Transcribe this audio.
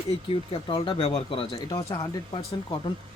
এই cute cap টাওয়ালটা ব্যবহার করা যায়। এটা হচ্ছে 100% কটন।